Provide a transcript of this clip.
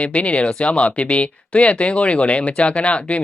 ပေးနေတယ်လို့ဆိုရမှာဖြစ်ပြီးသူ့ရဲ့သွင်းဂိုးတွေကိုလည်းမကြာခဏတွေ့